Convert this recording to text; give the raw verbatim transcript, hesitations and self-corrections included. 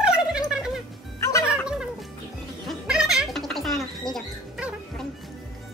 Kita-kita sa ano, video. Okay.